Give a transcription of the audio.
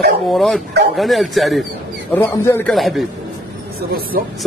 مراد غني عن التعريف. الرقم ديالك الحبيب؟ 06.